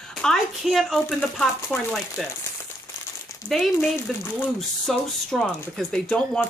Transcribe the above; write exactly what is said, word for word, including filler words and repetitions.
I can't open the popcorn like this. They made the glue so strong because they don't want